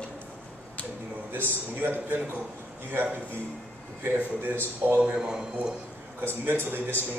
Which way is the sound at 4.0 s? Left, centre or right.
Right.